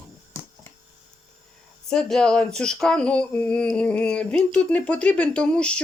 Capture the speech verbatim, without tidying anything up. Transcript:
Це для ланцюжка. Ну, м, він тут не потрібен, тому що.